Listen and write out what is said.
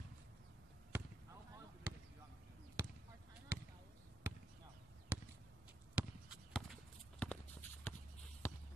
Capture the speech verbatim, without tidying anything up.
I will pause the video if you want me to. Our timer fouls. No.